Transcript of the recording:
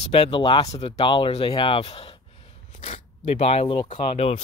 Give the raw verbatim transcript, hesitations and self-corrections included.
Spend the last of the dollars they have. They buy a little condo in